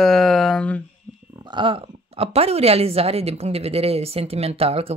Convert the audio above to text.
Apare o realizare din punct de vedere sentimental, că